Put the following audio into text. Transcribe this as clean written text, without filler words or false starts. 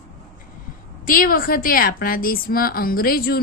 તે વખતે આપણા દેશમાં અંગ્રેજો.